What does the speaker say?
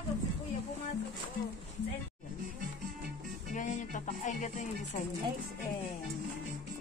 Ganyan yung tatak. Ay, ganito yung design niya. XM.